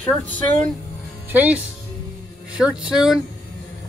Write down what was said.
Shirt soon. Chase, shirt soon.